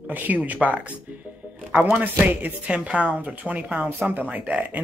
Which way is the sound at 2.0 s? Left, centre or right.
Right.